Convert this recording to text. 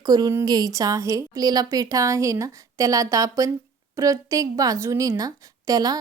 करून घ्यायचा आहे. आपल्याला पेठा आहे ना, त्याला आता आपण प्रत्येक बाजूने ना त्याला.